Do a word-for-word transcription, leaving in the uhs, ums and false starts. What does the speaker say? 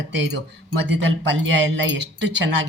ಇದು ಮಧ್ಯದಲ್ಲಿ ಪಲ್ಯ ಎಲ್ಲ ಎಷ್ಟು ಚೆನ್ನಾಗಿ.